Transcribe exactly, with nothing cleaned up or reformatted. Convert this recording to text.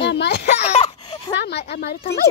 A Mari, a Mari, a Mari tá.